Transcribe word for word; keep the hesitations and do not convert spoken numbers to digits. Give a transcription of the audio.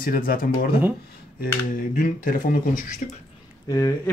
Zaten bu arada. Hı hı. E, dün telefonla konuşmuştuk. E,